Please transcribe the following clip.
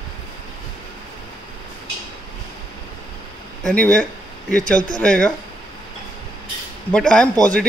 Anyway, ये चलता रहेगा, but I am positive.